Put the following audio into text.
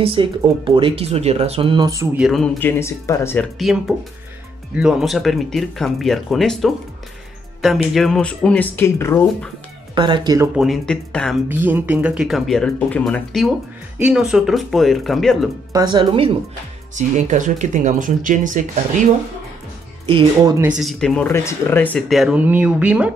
Genesect o por X o Y razón no subieron un Genesect para hacer tiempo, lo vamos a permitir cambiar con esto. También llevemos un Escape Rope para que el oponente también tenga que cambiar el Pokémon activo y nosotros poder cambiarlo. Pasa lo mismo, si en caso de que tengamos un Genesect arriba o necesitemos resetear un Mew VMAX.